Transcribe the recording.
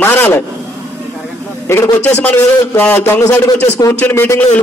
మారాలి. ఇక్కడికి వచ్చేసి మనం ఏదో దొంగసాటికి వచ్చేసి కూర్చుని మీటింగ్ లో.